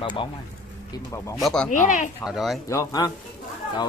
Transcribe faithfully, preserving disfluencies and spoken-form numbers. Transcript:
Bao bóng anh. Kiếm bao bóng. Bóp không? À, rồi. Vô ha. Rồi.